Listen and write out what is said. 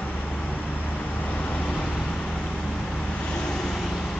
(no speech)